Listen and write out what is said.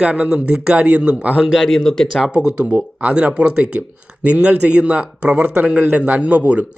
ധിക്കാരിയെന്നും അഹങ്കാരിയെന്നൊക്കെ ചാപ്പ കുത്തുമ്പോൾ അതിനപ്പുറത്തേക്ക് നിങ്ങൾ ചെയ്യുന്ന പ്രവർത്തനങ്ങളുടെ നന്മ പോലും.